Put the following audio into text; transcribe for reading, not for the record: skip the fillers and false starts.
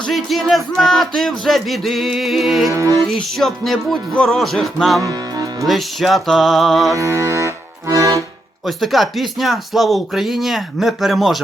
Житті не знати вже біди, і щоб не будь ворожих нам лещатах. Ось така пісня. Слава Україні! Ми переможемо!